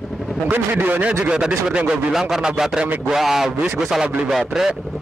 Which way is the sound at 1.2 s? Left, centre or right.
Right.